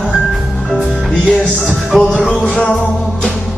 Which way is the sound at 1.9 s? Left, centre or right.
Centre.